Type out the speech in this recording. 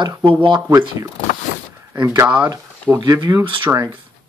Will walk with you, and God will give you strength.